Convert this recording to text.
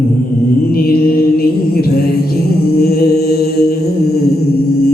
എന്നിൽ നിറയ.